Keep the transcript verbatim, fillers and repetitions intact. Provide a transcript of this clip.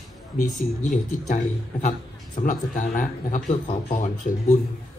มีสิ่งยึดเหนี่ยวจิตใจนะครับสำหรับสักการะนะครับ เพื่อขอพรเสริมบุญ